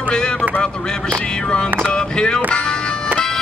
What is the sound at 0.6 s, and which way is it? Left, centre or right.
Speech, left.